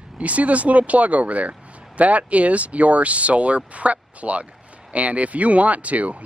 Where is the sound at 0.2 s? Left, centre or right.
Right.